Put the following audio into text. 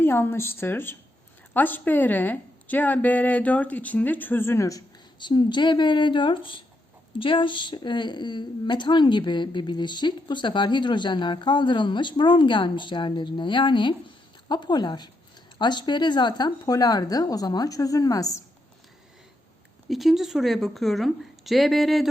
Yanlıştır. HBr, CBr4 içinde çözünür. Şimdi CBr4, CH metan gibi bir bileşik. Bu sefer hidrojenler kaldırılmış, brom gelmiş yerlerine. Yani apolar. HBr zaten polardı. O zaman çözünmez. İkinci soruya bakıyorum. CBr4